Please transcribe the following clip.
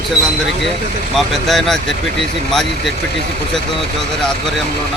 అందరికీ మా పెద్ద ఆయన జెడ్పీటీసీ, మాజీ జెడ్పీటీసీ పురుషోత్తమ చౌదరి ఆధ్వర్యంలో.